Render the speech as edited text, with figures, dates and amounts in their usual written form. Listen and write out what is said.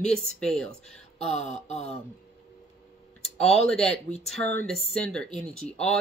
Misfails, all of that return to sender energy, all